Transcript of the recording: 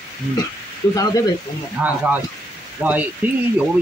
Ừ. Chú sao nói tiếp đi. Rồi thí dụ.